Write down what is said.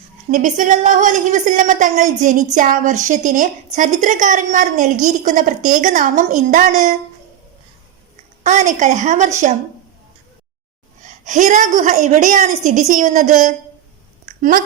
നബി സല്ലല്ലാഹു അലൈഹി വസല്ലമ തങ്ങൾ ജനിച്ച വർഷത്തിന് ചരിത്രകാരന്മാർ നൽകിയിരിക്കുന്ന പ്രത്യേക നാമം എന്താണ്? ആനക്കലഹ വർഷം. ഹിറ ഗുഹ എവിടെയാണ് സ്ഥിതി ചെയ്യുന്നത്?